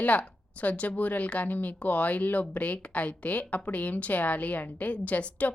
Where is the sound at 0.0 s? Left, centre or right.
Left.